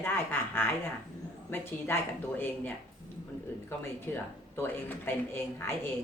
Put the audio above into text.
ได้ค่ะ หายค่ะแม่ชีได้กับตัวเองเนี่ย คนอื่นก็ไม่เชื่อ ตัวเองเป็นเองหายเอง